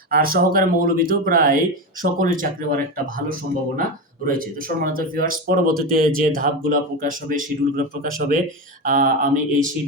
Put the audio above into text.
আর সহকারী মৌলবীতেও প্রায় সকলের চাকরি হওয়ার একটা ভালো সম্ভাবনা রয়েছে। তো সম্মানিত ভিউয়ার্স, পরবর্তীতে যে ধাপগুলো প্রকাশ হবে, শিডিউলগুলো প্রকাশ হবে, আমি এই।